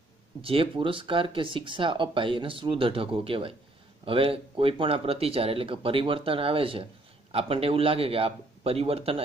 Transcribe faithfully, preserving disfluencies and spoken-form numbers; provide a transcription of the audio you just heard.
જે પુરસ્કાર કે શિક્ષા અપાય એને સુદૃઢકો કહેવાય. હવે કોઈ પણ આ પ્રતિચાર એટલે કે પરિવર્તન આવે છે, આપણને એવું લાગે કે આ પરિવર્તન.